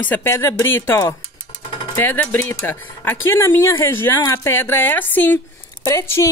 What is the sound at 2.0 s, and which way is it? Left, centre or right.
Speech, left.